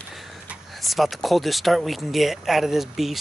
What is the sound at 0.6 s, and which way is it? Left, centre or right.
Speech, centre.